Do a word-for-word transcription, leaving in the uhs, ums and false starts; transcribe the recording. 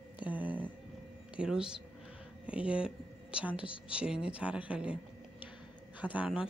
دیروز یه چند تا شیرینی تر خیلی خطرناک.